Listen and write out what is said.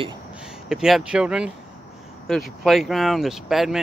If you have children, there's a playground, there's badminton.